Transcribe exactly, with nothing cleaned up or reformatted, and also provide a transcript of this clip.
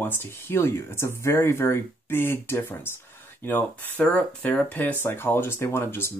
Wants to heal you. It's a very, very big difference. You know, thera- therapists, psychologists, they want to just